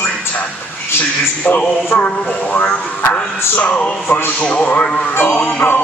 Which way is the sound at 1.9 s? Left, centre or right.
Left.